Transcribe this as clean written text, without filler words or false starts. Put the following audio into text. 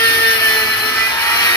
(no speech)